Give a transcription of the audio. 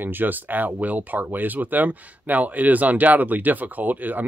Can just at will part ways with them. Now, it is undoubtedly difficult. I'm